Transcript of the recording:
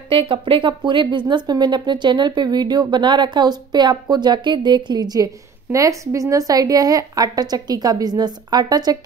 हैं। कपड़े का पूरे बिजनेस में मैंने अपने चैनल पे वीडियो बना रखा है, उस पर आपको जाके देख लीजिए। Next business idea है आटा चक्की का बिजनेस। आटा चक्की।